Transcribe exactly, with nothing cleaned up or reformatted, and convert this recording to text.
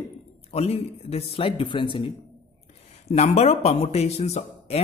Only there's slight difference in it. Number of permutations of